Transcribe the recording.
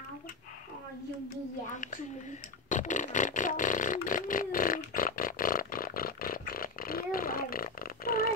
Are you meow to me? And I talk to you. You are fun.